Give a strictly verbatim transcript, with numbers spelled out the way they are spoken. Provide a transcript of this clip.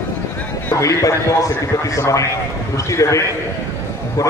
ମିଳିପାରିବ, ସେଥିପ୍ରତି ସେମାନେ ଦୃଷ୍ଟି ଦେବେ।